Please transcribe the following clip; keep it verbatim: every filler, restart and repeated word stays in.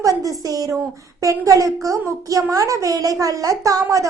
வந்து சேரும். பெண்களுக்கு முக்கியமான வேலைகள்ல தாமதம்.